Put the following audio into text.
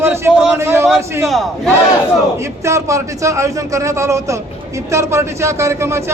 वर्षीप्रमाणे यावर्षी इफ्तार पार्टीचं आयोजन करण्यात आलं होतं. इफ्तार पार्टीच्या कार्यक्रमाच्या.